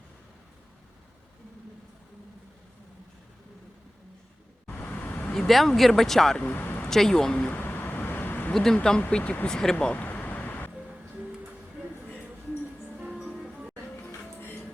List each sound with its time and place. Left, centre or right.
4.7 s vehicle: left
5.3 s speech: centre
6.5 s a sound: left
6.8 s speech: centre
7.3 s a sound: left
8.7 s speech: centre
9.5 s speech: centre
9.7 s vehicle: left
13.0 s music: centre
13.2 s music: centre
14.4 s music: left